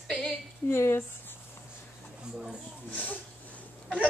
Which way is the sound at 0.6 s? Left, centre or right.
Left.